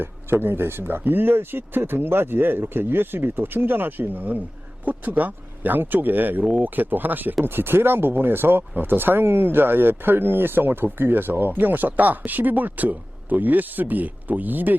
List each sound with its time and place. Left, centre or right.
0.0 s speech: right